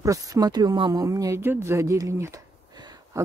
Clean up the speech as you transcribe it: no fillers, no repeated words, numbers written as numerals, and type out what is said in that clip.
Просто смотрю, мама у меня идет сзади или нет. А